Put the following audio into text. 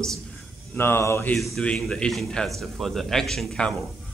Now he's doing the aging test for the action camera.